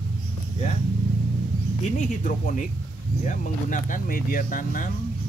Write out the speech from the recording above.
Ya. Ini hidroponik ya, menggunakan media tanam.